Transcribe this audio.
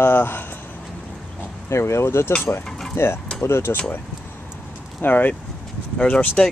Here we go. We'll do it this way. Yeah, we'll do it this way. All right. There's our steak.